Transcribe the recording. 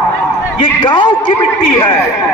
ये गांव की मिट्टी है।